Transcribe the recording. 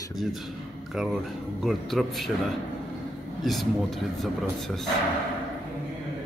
Сидит король Гольдтрёпфена и смотрит за процессом.